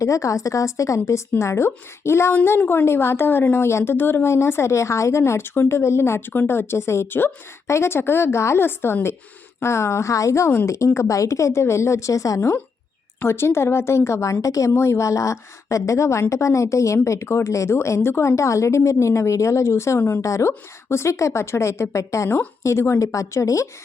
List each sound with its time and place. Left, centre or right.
0.0 s a woman's voice: left
13.1 s a woman's voice: left